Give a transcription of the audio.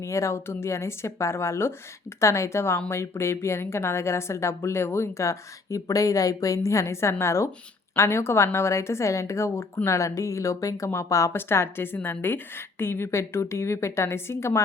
Year అవుతుంది అనేసి చెప్పారు వాళ్ళు. తనైతే వామ్మో! ఇప్పుడు ఏపీ అని ఇంకా నా దగ్గర అసలు డబ్బులు లేవు. ఇంకా ఇప్పుడే ఇది అయిపోయింది అనేసి అన్నారు. అని ఒక 1 అవర్ అయితే సైలెంట్గా ఊరుకున్నాడండి. ఈలోపే ఇంకా మా పాప స్టార్ట్ చేసిందండి. టీవీ పెట్టు, టీవీ పెట్టు అనేసి. ఇంకా మా